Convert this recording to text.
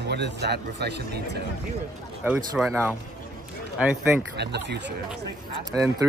What does that reflection lead to? At least right now. I think. And the future. And then 3.